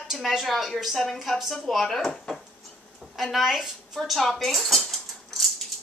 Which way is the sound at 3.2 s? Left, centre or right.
Centre.